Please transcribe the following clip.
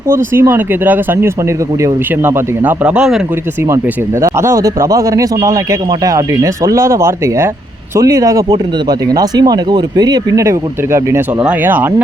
தற்போது சீமானுக்கு எதிராக சன் நியூஸ் பண்ணியிருக்கக்கூடிய ஒரு விஷயம் தான் பார்த்தீங்கன்னா, பிரபாகரன் குறித்து சீமான் பேசியிருந்தது. அதாவது பிரபாகரனே சொன்னாலும் நான் கேட்க மாட்டேன் அப்படின்னு சொல்லாத வார்த்தையை சொல்லியதாக போட்டிருந்தது பார்த்தீங்கன்னா சீமானுக்கு ஒரு பெரிய பின்னடைவு கொடுத்துருக்கு அப்படின்னே சொல்லலாம். ஏன்னா அண்ணன்